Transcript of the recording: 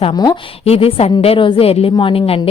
ఇది సండే రోజు early morning అండి.